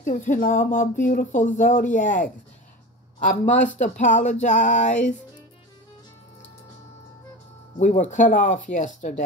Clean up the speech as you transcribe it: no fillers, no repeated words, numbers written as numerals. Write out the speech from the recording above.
And all my beautiful zodiacs. I must apologize. We were cut off yesterday.